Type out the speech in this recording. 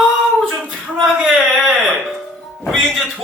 좀 편하게. 우리 이제.